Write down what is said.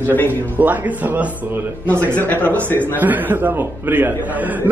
Seja bem-vindo. Larga essa vassoura. Não, isso aqui é pra vocês, né? Tá bom, obrigado.